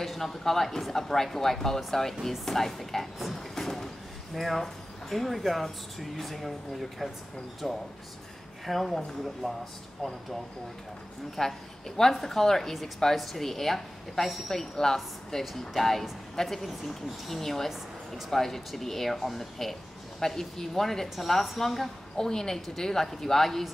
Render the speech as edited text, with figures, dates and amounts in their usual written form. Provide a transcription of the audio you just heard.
Version of the collar is a breakaway collar, so it is safe for cats. Excellent. Now, in regards to using it on your cats and dogs, how long would it last on a dog or a cat? Okay. Once the collar is exposed to the air, it basically lasts 30 days. That's if it's in continuous exposure to the air on the pet. But if you wanted it to last longer, all you need to do, like if you are using